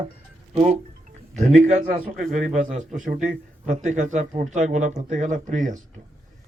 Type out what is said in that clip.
तो धनिकाचा असो का गरिबाचा असतो, शेवटी प्रत्येकाचा पोटचा गोला प्रत्येकाला प्रिय असतो.